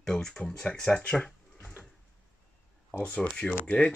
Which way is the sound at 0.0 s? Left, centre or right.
Centre.